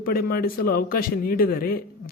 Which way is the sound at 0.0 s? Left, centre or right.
Left.